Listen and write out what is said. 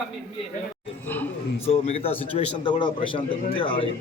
So మిగతా situation అంతా కూడా ప్రశాంతంగా ఉంది. ఆ.